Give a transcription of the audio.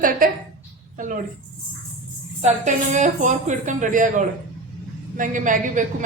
ತಟ್ಟೆ ಅಲ್ಲಿ ನೋಡಿ, ತಟ್ಟೆನೂ ಫೋರ್ಕು ಹಿಡ್ಕೊಂಡು ರೆಡಿ ಆಗೋಳೆ. ನನಗೆ ಮ್ಯಾಗಿ ಬೇಕು.